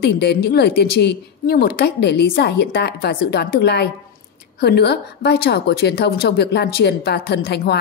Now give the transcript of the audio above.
Tìm đến những lời tiên tri như một cách để lý giải hiện tại và dự đoán tương lai. Hơn nữa, vai trò của truyền thông trong việc lan truyền và thần thánh hóa.